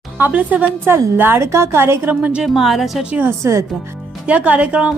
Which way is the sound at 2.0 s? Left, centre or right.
Right.